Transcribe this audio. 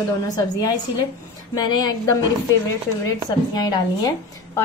दोनों सब्जियां, इसीलिए मैंने एकदम मेरी फेवरेट फेवरेट सब्जियां ही डाली हैं। और।